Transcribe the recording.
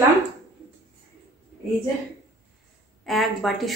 এই যে এক বাটি।